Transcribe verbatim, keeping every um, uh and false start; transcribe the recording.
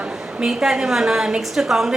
మిగతాది మన నెక్స్ట్ కాంగ్రెస్.